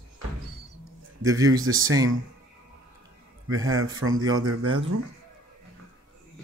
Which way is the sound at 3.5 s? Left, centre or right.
Right.